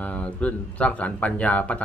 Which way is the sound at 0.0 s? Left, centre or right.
Left.